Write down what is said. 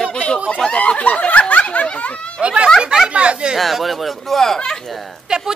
Pucuk, opa teh pucuk. Ibas, kita Ibas. Ya, boleh, boleh. Dua. Ya. Teh.